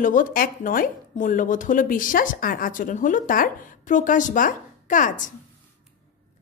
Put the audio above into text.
মূল্যবোধ এক নয়, মূল্যবোধ হলো বিশ্বাস আর আচরণ হলো তার প্রকাশ বা কাজ।